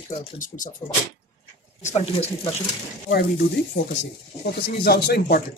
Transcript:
Principles of it's continuously flushing. Now I will do the focusing. Focusing is also important.